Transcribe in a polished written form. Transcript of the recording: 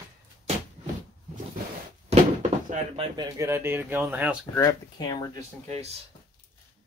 Decided it might have been a good idea to go in the house and grab the camera just in case.